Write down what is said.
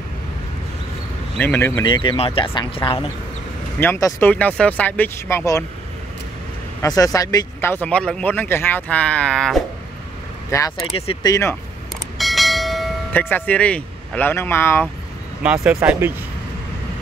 នេះមនុស្សម្នាគេមកចាក់សាំងច្រើនណាខ្ញុំទៅស្ទូចនៅ Surfside Beach បងប្អូននៅ Surfside Beach ទៅសមុទ្រលើកមុនហ្នឹងគេហៅថាគេហៅស្អីគេ City នោះ Texas City ឥឡូវហ្នឹងមក Surfside Beach។